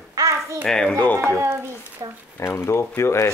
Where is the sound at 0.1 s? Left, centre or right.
Right.